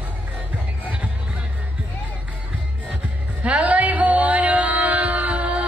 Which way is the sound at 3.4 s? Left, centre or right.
Right.